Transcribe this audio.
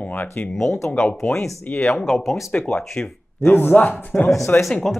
Aqui montam galpões e é um galpão especulativo. Então, Exato. Então, isso daí você encontra.